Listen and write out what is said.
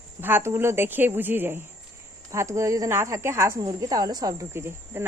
ভাতগুলো দেখেই বুঝে যায়, ভাতগুলো যদি না থাকে হাঁস মুরগি তাহলে সব ঢুকে যায়।